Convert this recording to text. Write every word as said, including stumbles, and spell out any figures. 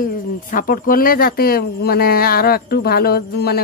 Support করলে যাতে মানে আরও একটু ভালো মানে।